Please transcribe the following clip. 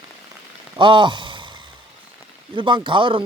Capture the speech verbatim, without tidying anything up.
아, 일반 가을은.